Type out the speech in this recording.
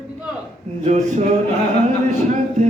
জোছনার সাথে।